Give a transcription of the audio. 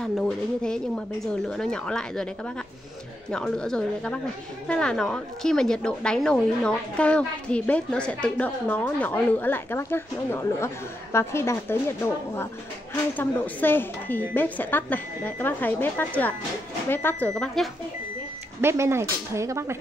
Nồi đấy như thế, nhưng mà bây giờ lửa nó nhỏ lại rồi đấy các bác ạ. Nhỏ lửa rồi đấy các bác này. Thế là nó khi mà nhiệt độ đáy nồi nó cao thì bếp nó sẽ tự động nó nhỏ lửa lại các bác nhá, nó nhỏ lửa. Và khi đạt tới nhiệt độ 200 độ C thì bếp sẽ tắt này. Đấy, các bác thấy bếp tắt chưa ạ? Bếp tắt rồi các bác nhá. Bếp bên này cũng thế các bác này.